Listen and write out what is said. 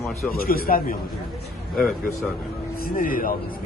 Hiç Maşallah diyelim. göstermiyor mu değil mi? Evet, göstermiyor. Siz nereye aldınız?